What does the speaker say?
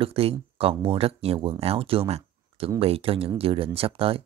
Đức Tiến còn mua rất nhiều quần áo chưa mặc, chuẩn bị cho những dự định sắp tới.